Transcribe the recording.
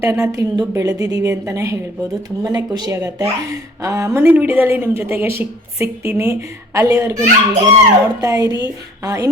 ಊಟನ ತಿಂದು ಬೆಳೆದಿದ್ದೀವಿ ಅಂತಲೇ ಹೇಳ್ಬೋದು. ತುಂಬಾ ಖುಷಿಯಾಗತ್ತೆ. ಮುಂದಿನ ವಿಡಿಯೋದಲ್ಲಿ ನಿಮ್ಮ ಜೊತೆಗೆ ಸಿಗ್ತೀನಿ. ಅಲ್ಲಿವರೆಗೂ ನನ್ನ ವಿಡಿಯೋನ ನೋಡ್ತಾ ಇರಿ.